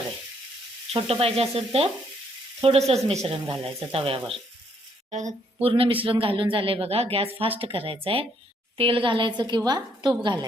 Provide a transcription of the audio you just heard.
छोटं पाहिजे असेल तर थोडंसंच मिश्रण घालायचं तव्यावर. पूर्ण मिश्रण घालून झालंय बघा. गॅस फास्ट करायचा आहे. तेल घालायचं किंवा तूप घालायचं.